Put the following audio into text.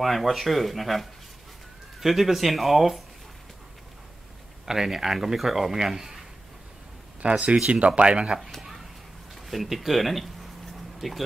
Voucher นะครับ 50% off อะไรเนี่ย อ่านก็ไม่ค่อยออกเหมือนกัน ถ้าซื้อชิ้นต่อไปมั้งครับ เป็นติ๊กเกอร์นะนี่ ติ๊กเกอร์